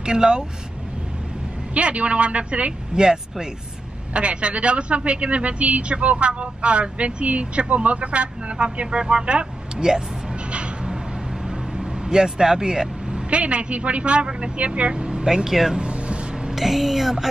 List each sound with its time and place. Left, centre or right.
0.0 s speech: right
1.7 s a woman's voice: right
3.0 s speech: right
4.1 s a woman's voice: right
11.4 s vehicle: right
13.3 s a woman's voice: right
14.7 s speech: right
15.2 s speech: right
15.9 s vehicle: right
16.5 s speech: centre